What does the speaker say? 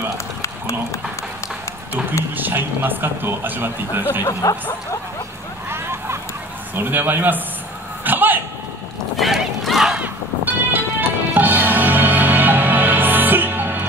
はこの毒入りシャインマスカットを味わっていただきたいと思います。それでは参ります。構え。